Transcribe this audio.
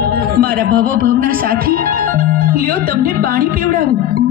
મારા ભવો ભવના સાથી, લ્યો તમને પાણી પીવડાવું.